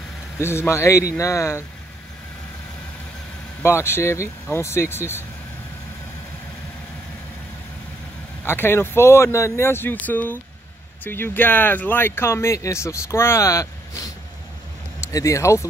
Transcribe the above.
This is my 89 box Chevy on sixes. I can't afford nothing else, YouTube. Till you guys like, comment, and subscribe. And then hopefully.